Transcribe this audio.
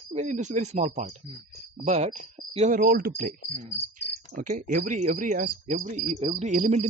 It's a very small part, but you have a role to play. Okay, every element.